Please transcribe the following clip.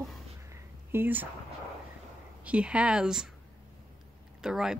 He has the right